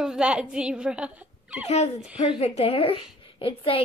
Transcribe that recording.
That zebra? Because it's perfect there. It's saying.